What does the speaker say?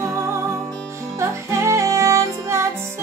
The hands that